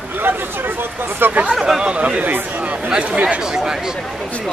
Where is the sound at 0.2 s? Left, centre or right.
Right.